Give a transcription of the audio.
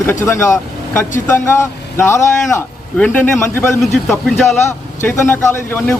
ఖచ్చితంగా నారాయణ వెంటనే మంత్రి పదవి నుంచి తప్పించాలా. చైతన్య కాలేజీలు ఇవన్నీ.